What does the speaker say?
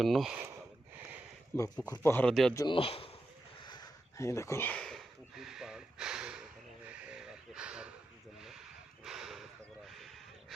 জন্য বা পুকুর পাহারা দেওয়ার জন্য। এই দেখুন। পুকুর পাড়, পুকুরে এখানে রাত্রে থাকার জন্য সমস্ত ব্যবস্থা করা আছে।